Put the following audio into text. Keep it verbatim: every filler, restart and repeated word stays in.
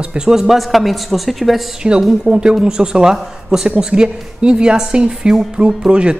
Pessoas. Basicamente, se você estiver assistindo algum conteúdo no seu celular, você conseguiria enviar sem fio para o projetor.